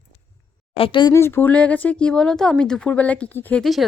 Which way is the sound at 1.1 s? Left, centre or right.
Left.